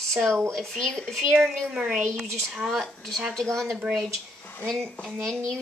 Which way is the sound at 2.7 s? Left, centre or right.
Centre.